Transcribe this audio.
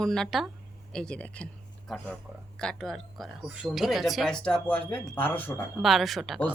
ওড়নাটা এই যে দেখেন, কাটওয়ার্ক করা, কাটওয়ার্ক করা, খুব সুন্দর। এটা প্রাইসটা আপু আসবে 1200 টাকা। 1200 টাকা।